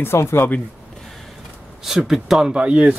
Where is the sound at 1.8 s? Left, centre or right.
Centre.